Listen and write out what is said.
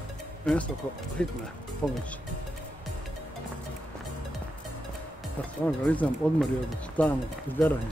Mjesto oko ritme pomoći. Da se organizam odmori od stalnog zderanja.